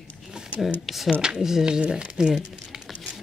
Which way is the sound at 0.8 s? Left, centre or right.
Centre.